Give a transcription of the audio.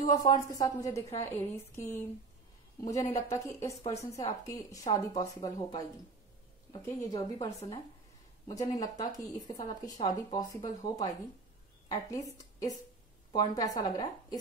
Two of wands के साथ मुझे दिख रहा है एरीज की मुझे नहीं लगता कि इस पर्सन से आपकी शादी पॉसिबल हो पाएगी। ओके, ये जो भी पर्सन है मुझे नहीं लगता कि इसके साथ आपकी शादी पॉसिबल हो पाएगी, एटलीस्ट इस पॉइंट पे ऐसा लग रहा है।